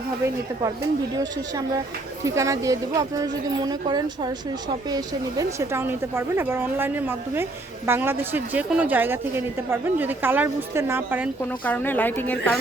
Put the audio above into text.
ভাবে নিতে পারবেন। ভিডিও শেষে আমরা ঠিকানা দিয়ে দেবো। আপনারা যদি মনে করেন সরাসরি শপে এসে নেবেন, সেটাও নিতে পারবেন। আবার অনলাইনের মাধ্যমে বাংলাদেশের যে কোনো জায়গা থেকে নিতে পারবেন। যদি কালার বুঝতে না পারেন কোনো কারণে, লাইটিংয়ের কারণে।